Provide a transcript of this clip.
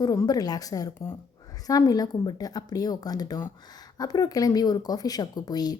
ரொம்ப ரிலாக்ஸாக இருக்கும். சாமியெல்லாம் கும்பிட்டு அப்படியே உட்காந்துட்டோம். அப்புறம் கிளம்பி ஒரு காஃபி ஷாப்புக்கு போய்.